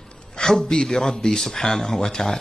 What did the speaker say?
حبي لربي سبحانه وتعالى.